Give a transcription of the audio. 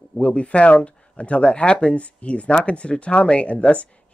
will be found. Until that happens, he is not considered Tamei, and thus